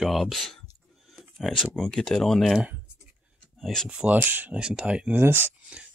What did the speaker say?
Jobs. All right, so we're gonna get that on there. Nice and flush, nice and tight. And this.